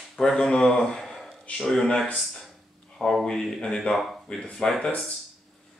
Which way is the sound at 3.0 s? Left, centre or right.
Centre.